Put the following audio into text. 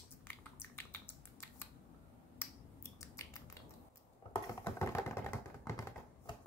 (no speech)